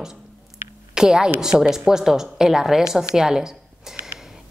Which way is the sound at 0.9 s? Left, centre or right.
Centre.